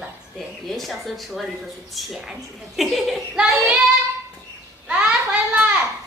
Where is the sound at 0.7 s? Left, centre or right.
Centre.